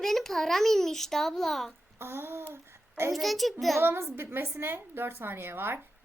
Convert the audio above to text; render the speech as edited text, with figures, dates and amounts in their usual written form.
Benim param inmişti abla. Aa, O yüzden evet. çıktım. Molamız bitmesine 4 saniye var.